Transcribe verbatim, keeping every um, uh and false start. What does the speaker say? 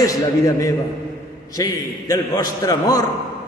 És la vida meva. Sí, del vostre amor.